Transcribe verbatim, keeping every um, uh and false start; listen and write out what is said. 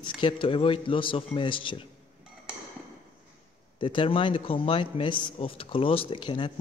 It's kept to avoid loss of moisture. Determine the combined mass of the closed can and.